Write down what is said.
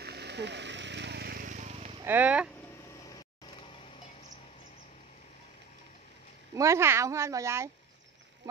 เออ เมือถ่าเอาเฮือนบ่ยาย